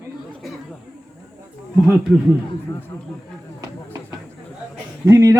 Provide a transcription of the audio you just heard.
মহাপ্রভু যিনি।